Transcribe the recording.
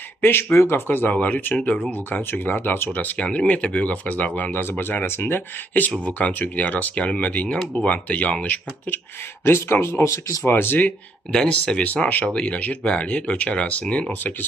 5 Böyük Qafqaz dağları 3-cü dövrün vulkanik çöküntüləri daha çox rast gəlinir. Ümumiyyətlə, Böyük Qafqaz dağlarında Azərbaycan ərazisində heç bir vulkanik çöküntüyə rast gəlinmədiyindən bu variant da yanlış bənddir. Respublikamızın 18%-i dəniz səviyyəsindən aşağıda yerləşir. Bəli, ölkə ərazisinin 18